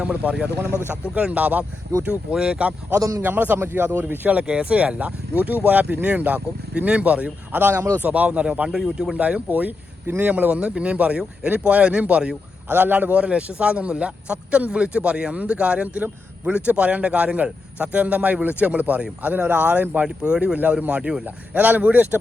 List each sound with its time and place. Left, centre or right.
0.0 s a man's voice: right
2.3 s a man's voice: centre
2.9 s a man's voice: right
3.2 s a man's voice: right
4.3 s a man's voice: right
7.6 s a man's voice: right
8.0 s a man's voice: right
8.7 s speech: centre
9.1 s a man's voice: right
9.5 s speech: right
10.6 s a man's voice: right
12.6 s a man's voice: right
20.1 s a man's voice: centre
21.2 s speech: right